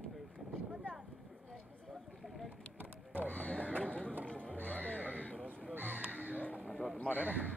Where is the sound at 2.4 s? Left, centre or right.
Right.